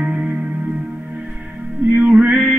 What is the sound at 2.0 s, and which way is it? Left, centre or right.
Male singing, right.